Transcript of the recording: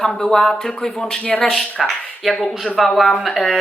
Tam była tylko i wyłącznie resztka. Ja go używałam.